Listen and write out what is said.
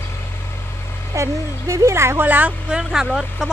เห็นพี่ๆหลายคนแล้วเพื่อนขับรถก็